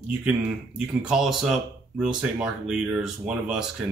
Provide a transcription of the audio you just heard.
You can call us up, Real Estate Market Leaders. One of us can